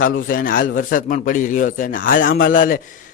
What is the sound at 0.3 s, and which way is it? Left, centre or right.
A man's voice, left.